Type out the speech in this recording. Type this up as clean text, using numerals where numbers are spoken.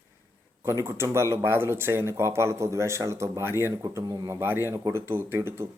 కొన్ని కుటుంబాల్లో బాధలు వచ్చాయని కోపాలతో, ద్వేషాలతో భార్యను కొడుతూ తిడుతూ.